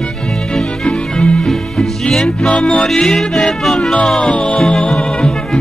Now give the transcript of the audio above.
Siento morir de dolor.